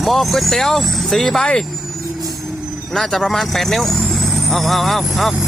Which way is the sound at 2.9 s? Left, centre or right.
Centre.